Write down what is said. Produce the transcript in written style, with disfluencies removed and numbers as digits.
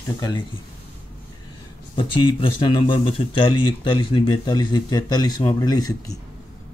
ટકા લેખે. પછી પ્રશ્ન નંબર 240, 41 ને 42 ને 43માં આપણે લઈ શકીએ.